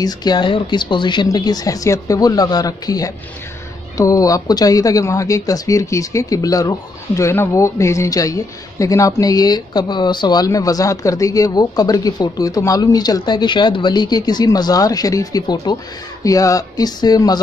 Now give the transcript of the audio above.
क्या है और किस पोजीशन पे, किस हैसियत पे वो लगा रखी है। तो आपको चाहिए था कि वहाँ की एक तस्वीर खींच के किबला रुख जो है ना वो भेजनी चाहिए, लेकिन आपने ये सवाल में वजाहत कर दी कि वो कब्र की फ़ोटो है, तो मालूम ये चलता है कि शायद वली के किसी मज़ार शरीफ की फ़ोटो या इस मज़ार।